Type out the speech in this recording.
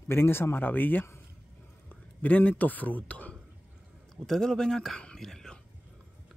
Miren esa maravilla. Miren estos frutos. Ustedes lo ven acá, mírenlo.